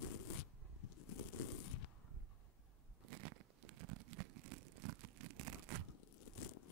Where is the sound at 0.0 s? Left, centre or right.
Left.